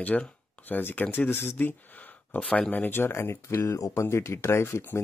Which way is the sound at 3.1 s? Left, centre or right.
Left.